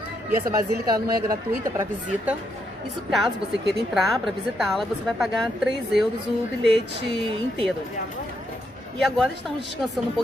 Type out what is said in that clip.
E essa basílica ela não é gratuita para visita. Isso caso você queira entrar para visitá-la, você vai pagar 3 euros o bilhete inteiro. E agora estamos descansando um pouquinho.